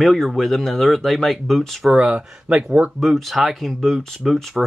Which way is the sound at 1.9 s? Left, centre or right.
Centre.